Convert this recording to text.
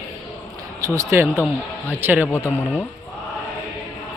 చూస్తే ఎంతో ఆశ్చర్యపోతాం మనము.